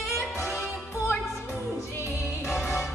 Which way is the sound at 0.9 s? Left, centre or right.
Left.